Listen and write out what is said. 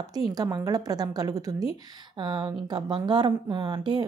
ఇంకా మంగళప్రదం కలుగుతుంది. ఇంకా బంగారం అంటే.